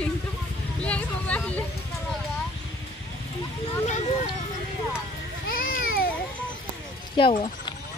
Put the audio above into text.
क्या हुआ?